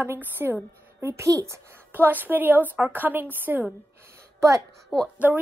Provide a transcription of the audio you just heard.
Coming soon. Repeat, plush videos are coming soon. But the